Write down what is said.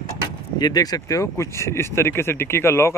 ये देख सकते हो कुछ इस तरीके से डिक्की का लॉक।